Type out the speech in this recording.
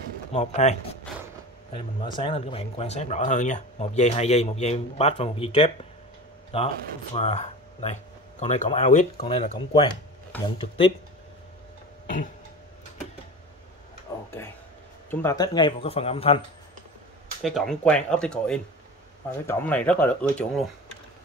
1 2. Đây mình mở sáng lên các bạn quan sát rõ hơn nha. Một dây, hai dây, một dây bass và một dây treble. Đó, và đây, còn đây cổng AUX, còn đây là cổng quang nhận trực tiếp. Ok, chúng ta test ngay vào cái phần âm thanh. Cái cổng quang optical in, và cái cổng này rất là được ưa chuộng luôn.